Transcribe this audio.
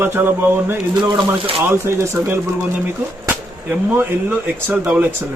చాలా బాగున్నాయి. ఇందులో కూడా మనకి all sizes available గా ఉన్నాయి మీకు. M, L, XL, XXL.